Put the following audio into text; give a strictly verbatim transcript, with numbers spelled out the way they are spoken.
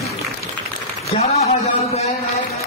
ग्यारह हजार रुपए।